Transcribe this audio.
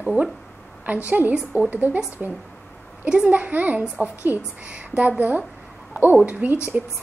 Ode and Shelley's Ode to the West Wind. It is in the hands of Keats that the ode reached its